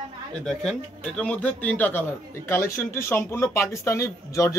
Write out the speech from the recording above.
এই দেখেন, এটার মধ্যে তিনটা কালার। এই কালেকশনটি সম্পূর্ণ পাকিস্তানি জর্জেট।